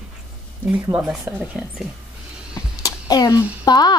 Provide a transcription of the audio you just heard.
Let me come on this side, I can't see. And bye.